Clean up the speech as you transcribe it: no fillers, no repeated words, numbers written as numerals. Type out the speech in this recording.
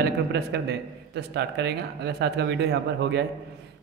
Bell icon press कर दें। तो स्टार्ट करेंगे। अगर साथ का वीडियो यहाँ पर हो गया है।